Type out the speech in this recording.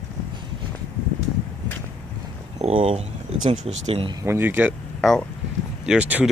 Well, it's interesting. When you get out, there's two